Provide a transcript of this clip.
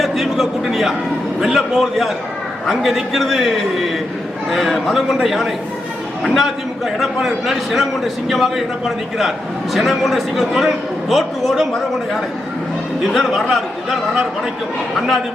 திமுக கூட்டணியா? வெல்ல போவது யார்? அங்க நிற்கிறது மதம் கொண்ட யானை. அண்ணா திமுக எடப்பாடி பின்னாடி சினங்கொண்ட சிங்கமாக எடப்பாடி நிற்கிறார். சினங்கொண்ட சிங்கத்துடன் தோற்று ஓடும் மதம் கொண்ட யானை. இதுதான் வரலாறு. இதுதான் வரலாறு படைக்கும். அண்ணா.